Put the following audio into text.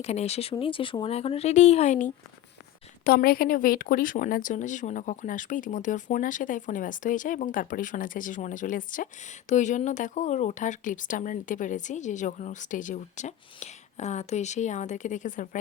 এখানে এসে শুনি যে সুমনা এখনও রেডিই হয়নি। তো আমরা এখানে ওয়েট করি সুমনার জন্য যে সুমনা কখন আসবে। ইতিমধ্যে ওর ফোন আসে, তাই ফোনে ব্যস্ত হয়ে যায় এবং তারপরেই শোনা যায় যে সুমনা চলে এসছে। তো ওই জন্য দেখো ওর ওঠার ক্লিপসটা আমরা নিতে পেরেছি যে যখন ও স্টেজে উঠছে। তো এসেই আমাদেরকে দেখে সারপ্রাইজ।